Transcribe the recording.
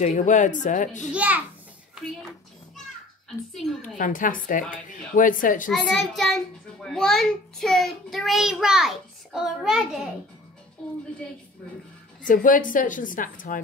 Doing a word search. Yes. Create and sing away. Fantastic. Word search and I've done 1, 2, 3 right already. All the day through. So word search and snack time.